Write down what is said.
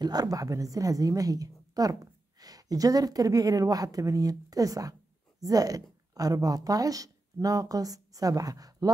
الأربعة بنزلها زي ما هي، ضرب الجذر التربيعي لل81 9 زائد 14 ناقص 7.